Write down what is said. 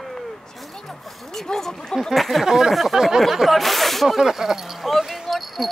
ありがとう。